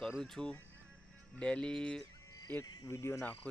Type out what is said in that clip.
કરું છું. ડેલી એક વિડીયો નાખું.